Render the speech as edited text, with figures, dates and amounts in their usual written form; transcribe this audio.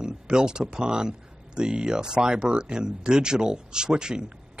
Built upon the fiber and digital switching.